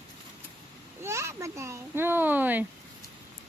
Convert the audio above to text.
Yeah, but I. ໂອ້ຍ.